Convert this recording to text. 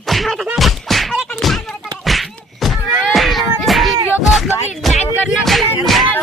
इस वीडियो को कभी लाइक करना, कभी भूलना।